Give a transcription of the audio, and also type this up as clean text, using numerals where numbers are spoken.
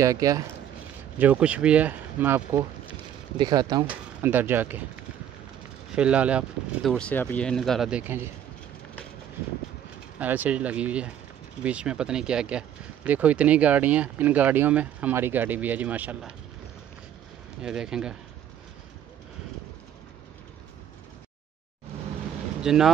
क्या क्या है, जो कुछ भी है मैं आपको दिखाता हूँ अंदर जाके। फ़िलहाल आप दूर से आप ये नज़ारा देखें जी, LCD लगी हुई है, बीच में पता नहीं क्या क्या है। देखो इतनी गाड़ियाँ, इन गाड़ियों में हमारी गाड़ी भी है जी माशाल्लाह। ये देखेंगे जनाब।